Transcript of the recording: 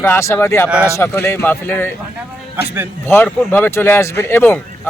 আমরা আশাবাদী আপনারা সকলেই মাহফিলে আসবেন, ভরপুরভাবে চলে আসবেন এবং।